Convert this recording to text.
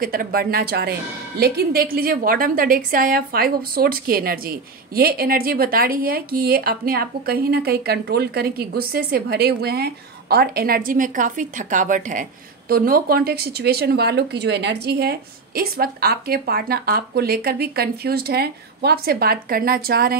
की तरफ बढ़ना चाह रहे हैं। लेकिन देख लीजिए bottom the deck से आया five of swords की एनर्जी। ये एनर्जी बता रही है कि ये अपने आप को कहीं ना कहीं कंट्रोल करें कि गुस्से से भरे हुए हैं और एनर्जी में काफ़ी थकावट है। तो no contact situation वालों की जो एनर्जी है इस वक्त आपके पार्टनर आपको लेकर भी कंफ्यूज्ड हैं, वो आपसे बात करना चाह रहे